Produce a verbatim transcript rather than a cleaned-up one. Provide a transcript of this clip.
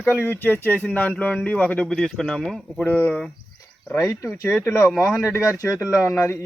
Chemical use చేసి చేసిన దాంట్లో నుండి ఒక దుబ్బు తీసుకున్నాము. ఇప్పుడు రైతు చేతిలో, మోహన్ రెడ్డి గారి చేతుల్లో ఉన్నది.